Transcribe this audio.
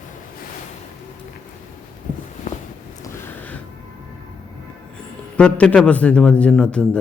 প্রত্যেকটা প্রশ্নই তোমাদের জন্য অত্যন্ত।